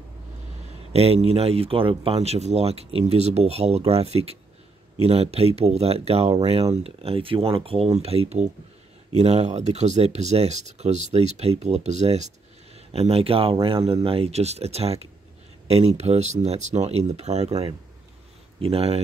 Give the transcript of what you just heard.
And, you know, you've got a bunch of like invisible holographic, you know, people that go around, if you want to call them people, you know, because they're possessed, because these people are possessed. And they go around and they just attack any person that's not in the program, you know.